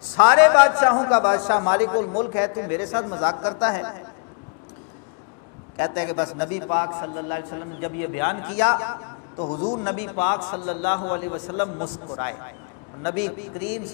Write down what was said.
सारे बादशाहों का बादशाह मालिकुल मुल्क है, तू मेरे साथ मजाक करता है। कहते हैं कि बस नबी पाक सल्लल्लाहु अलैहि वसल्लम ने जब ये बयान किया तो हुजूर नबी पाक सल्लल्लाहु अलैहि वसल्लम मुस्कुराए। नबी करीम।